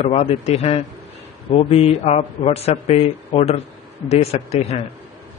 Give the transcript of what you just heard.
करवा देते हैं, वो भी आप व्हाट्सएप पे ऑर्डर दे सकते हैं।